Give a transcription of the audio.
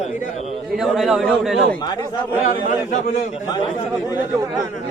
এটা উঠাই লাও, এটা উঠাই লাও।